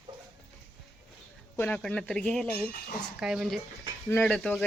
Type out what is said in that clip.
कोणाकडनं तरी घ्यायला येईल. असं काय म्हणजे नडत वगैरे.